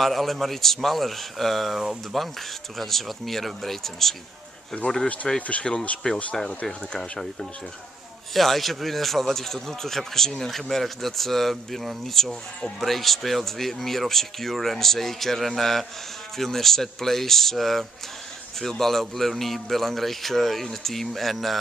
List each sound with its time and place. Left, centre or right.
0.0 s a man's voice: centre
5.0 s a man's voice: left; by 21.5 s centre